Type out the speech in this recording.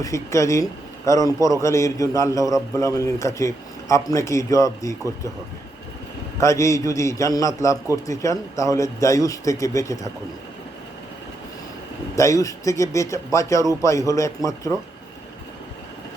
শিক্ষা দিন, কারণ পরকালে এর জন্য আল্লাহ রাব্বুল আলামিনের কাছে আপনাকেই জবাবদিহি করতে হবে। কাজেই যদি জান্নাত লাভ করতে চান তাহলে দায়ুস থেকে বেঁচে থাকুন। দায়ুস থেকে বাঁচার উপায় হলো একমাত্র।